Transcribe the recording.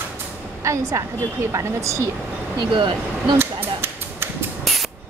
按一下，它就可以把那个气弄出来的。